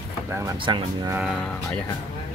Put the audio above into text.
Đang làm xăng làm lại nha ha.